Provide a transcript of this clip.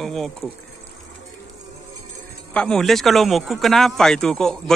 Mogok. Pak Mukhlis kalau mogok kenapa itu kok?